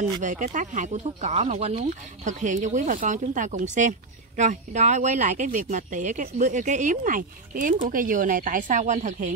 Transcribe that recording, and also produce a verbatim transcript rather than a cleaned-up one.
Về cái tác hại của thuốc cỏ mà Oanh muốn thực hiện cho quý bà con chúng ta cùng xem. Rồi, rồi quay lại cái việc mà tỉa cái cái yếm này, cái yếm của cây dừa này, tại sao Oanh thực hiện?